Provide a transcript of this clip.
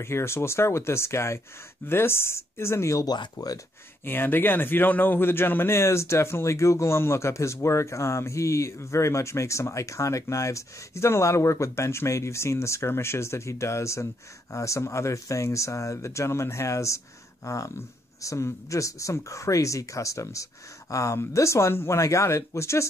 Here. So we'll start with this guy. This is a Neil Blackwood. And again, if you don't know who the gentleman is, definitely Google him, look up his work. He very much makes some iconic knives. He's done a lot of work with Benchmade. You've seen the skirmishes that he does and some other things. The gentleman has some crazy customs. This one, when I got it, was just